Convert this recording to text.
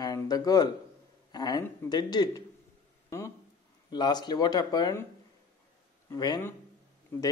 And the girl, and they did. Lastly, what happened? When they